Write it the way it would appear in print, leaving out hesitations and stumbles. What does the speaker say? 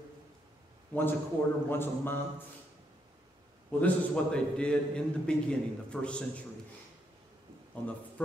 Once a quarter, once a month. Well, this is what they did in the beginning, the first century. On the